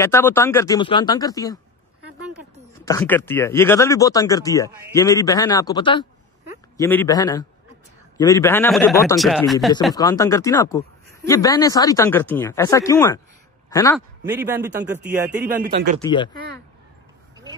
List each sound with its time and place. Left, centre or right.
0.0 s speech: centre
2.8 s a man's voice: centre
14.2 s a man's voice: centre
15.7 s speech: right
16.0 s speech: centre